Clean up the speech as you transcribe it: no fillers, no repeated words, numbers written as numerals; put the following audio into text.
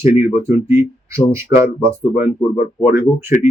সে নির্বাচনটি সংস্কার বাস্তবায়ন করবার পরে হোক, সেটি।